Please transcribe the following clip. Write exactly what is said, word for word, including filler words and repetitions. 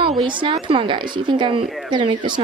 All waste now. Come on, guys. You think I'm gonna make this not?